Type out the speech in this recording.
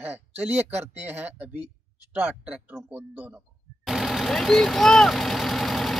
है। चलिए करते हैं अभी स्टार्ट ट्रैक्टरों को दोनों को। Ready go.